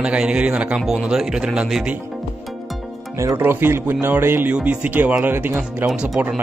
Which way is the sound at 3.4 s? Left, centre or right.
Right.